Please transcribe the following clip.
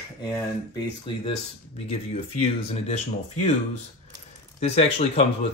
And basically this, we give you a fuse, an additional fuse. This actually comes with